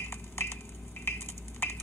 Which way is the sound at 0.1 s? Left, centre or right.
Left.